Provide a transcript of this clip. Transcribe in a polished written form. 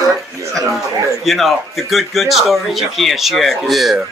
You know, the good, good stories you can't share. Yeah.